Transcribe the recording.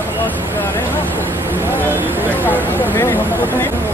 नहीं, हमको तो नहीं।